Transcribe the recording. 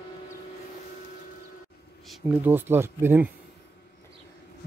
Şimdi dostlar, benim